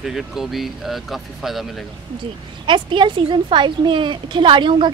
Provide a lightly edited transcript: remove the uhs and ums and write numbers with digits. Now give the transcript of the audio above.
Cricket को भी काफ़ी फ़ायदा मिलेगा। जी, SPL season 5 में खिलाड़ियों का।